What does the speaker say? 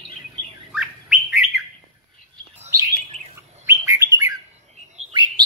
(no speech)